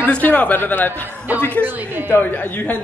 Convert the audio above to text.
This came out better than I thought. No, it really did. No, you had